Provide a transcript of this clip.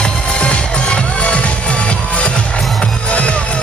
(no speech)